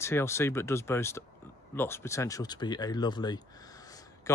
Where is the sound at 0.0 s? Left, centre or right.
Centre.